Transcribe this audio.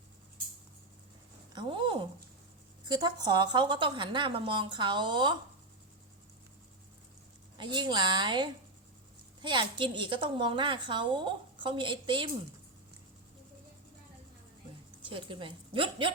เอ้า คือถ้าขอเขาก็ต้องหันหน้ามามองเขา อะยิ่งหลาย ถ้าอยากกินอีกก็ต้องมองหน้าเขา เขามีไอติม เชิดขึ้นไปหยุดหยุด